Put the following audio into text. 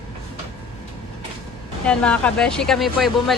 Yan mga kabeshi, kami po ay bumalik.